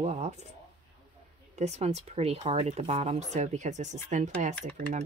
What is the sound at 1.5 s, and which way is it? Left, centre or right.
Speech, right.